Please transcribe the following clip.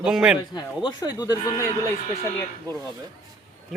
এবং মেন। হ্যাঁ, অবশ্যই দুধের জন্য এগুলো স্পেশালি এক গরু হবে।